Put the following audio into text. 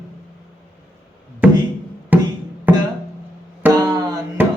धी ती त तान.